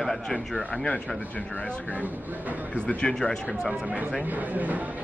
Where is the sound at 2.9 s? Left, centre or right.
Centre.